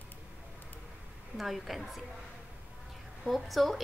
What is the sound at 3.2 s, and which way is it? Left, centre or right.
Speech, centre.